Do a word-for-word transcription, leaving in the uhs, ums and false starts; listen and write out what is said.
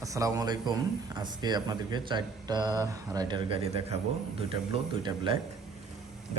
আসসালামু আলাইকুম। আজকে আপনাদেরকে চারটা রাইডার গাড়ি দেখাবো, দুইটা ব্লু, দুইটা ব্ল্যাক।